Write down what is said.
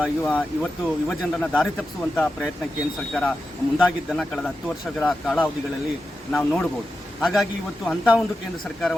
ಇವತ್ತು ಯುವಜನರನ್ನು ದಾರಿ ತಪ್ಪಿಸುವಂಥ ಪ್ರಯತ್ನ ಕೇಂದ್ರ ಸರ್ಕಾರ ಮುಂದಾಗಿದ್ದನ್ನು ಕಳೆದ 10 ವರ್ಷಗಳ ಕಾಲಾವಧಿಗಳಲ್ಲಿ ನಾವು ನೋಡ್ಬೋದು. ಹಾಗಾಗಿ ಇವತ್ತು ಅಂಥ ಒಂದು ಕೇಂದ್ರ ಸರ್ಕಾರ.